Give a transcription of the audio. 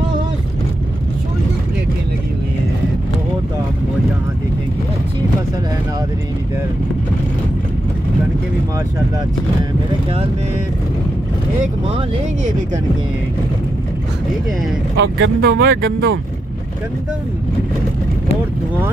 Shoulder प्लेटें लगी हुई हैं, बहुत आपको यहाँ देखेंगे अच्छी फसल है नाज़रीन। इधर कनकें भी माशाल्लाह अच्छी हैं, मेरे ख्याल में एक माह लेंगे भी कनकें, ठीक है। और गंदम है, गंदम गंदम और।